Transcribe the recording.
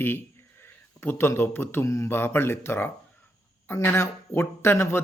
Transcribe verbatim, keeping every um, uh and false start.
പുത്തൻതോപ്പ്, തുമ്പ, പള്ളിത്തറ, അങ്ങനെ ഒട്ടനവധി.